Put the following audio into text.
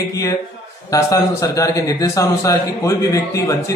की है राजस्थान सरकार के निर्देशानुसार कि कोई भी व्यक्ति वंचित।